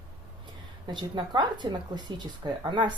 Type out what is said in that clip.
Значит, на карте, на классической, она